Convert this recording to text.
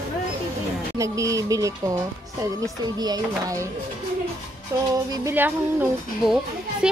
Nagbibili ko sa Mr. DIY. So, bibili akong notebook.